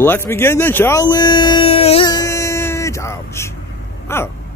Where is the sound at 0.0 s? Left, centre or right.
Centre.